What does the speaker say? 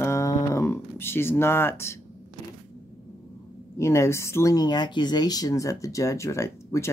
She's not, you know, slinging accusations at the judge, which I